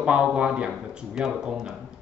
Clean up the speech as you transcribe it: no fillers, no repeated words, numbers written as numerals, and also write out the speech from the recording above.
包括两个主要的功能。